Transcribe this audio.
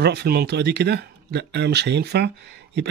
في المنطقة دي كده، لا مش هينفع. يبقى.